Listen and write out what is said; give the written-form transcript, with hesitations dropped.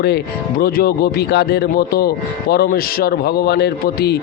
ব্রজ গোপিকাদের মতো পরমেশ্বর ভগবানের প্রতি।